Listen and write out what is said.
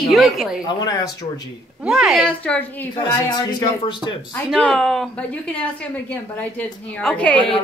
I want to ask George E. Why? You can ask George E, but I already did. He's got first dibs. I No. did, but you can ask him again, but I did, and he already Okay. gave.